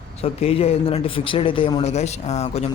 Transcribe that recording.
So KG 500 అంటే fix rate అయితే ఏముండదు గైస్, కొంచెం.